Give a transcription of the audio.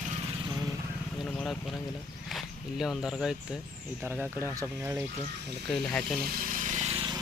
ಏನು ಮಾಡೋಕೆ ಬರೋಂಗಿಲ್ಲ. ಇಲ್ಲೇ ಒಂದು ದರ್ಗಾ ಇತ್ತು. ಈ ದರ್ಗಾ ಕಡೆ ಒಂದು ಸ್ವಲ್ಪ ನೆರಳು ಐತಿ, ಅದಕ್ಕೆ ಇಲ್ಲಿ ಹಾಕೇನಿ.